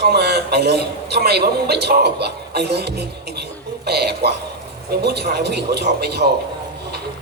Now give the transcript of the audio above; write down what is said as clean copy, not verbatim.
เข้ามา ไปเลย ทำไมวะมึงไม่ชอบวะ ไปเลยเองไป มึงแปลกว่ะเป็นผู้ชายผู้หญิงเขาชอบไม่ชอบ